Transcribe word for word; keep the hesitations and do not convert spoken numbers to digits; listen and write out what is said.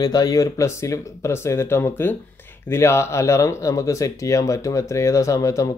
ഇതാ ഈ ഒരു പ്ലസ്സിൽ പ്രസ് ചെയ്തിട്ട് നമുക്ക് ഇതിൽ അലറം നമുക്ക് സെറ്റ് ചെയ്യാൻ പറ്റും. എത്ര ഏതാ സമയത്ത് നമുക്ക്.